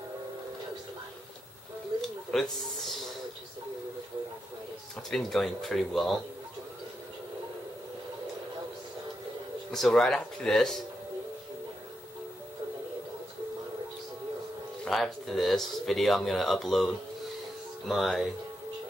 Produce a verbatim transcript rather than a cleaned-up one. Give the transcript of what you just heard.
It's it's been going pretty well. So right after this, right after this video, I'm gonna upload my